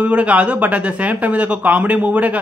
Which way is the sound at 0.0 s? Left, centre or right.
Centre.